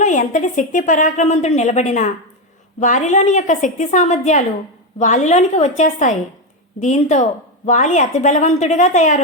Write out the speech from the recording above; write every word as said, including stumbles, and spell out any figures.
ఎంతటి శక్తి పరాక్రమంతుడు నిలబడినా వారిలోని యొక్క శక్తి సామర్థ్యాలు వాలిలోనికి వచ్చేస్తాయి. దీంతో వాలి అతి బలవంతుడిగా తయారు.